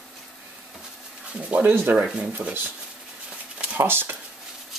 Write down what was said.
What is the right name for this? Husk?